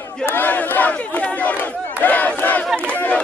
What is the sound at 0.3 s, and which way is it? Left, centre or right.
Battle cry, left.